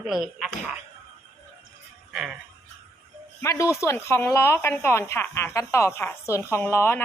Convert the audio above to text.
เลยนะคะ มาดูส่วนของล้อกันก่อนค่ะกันต่อค่ะ ส่วนของล้อนะ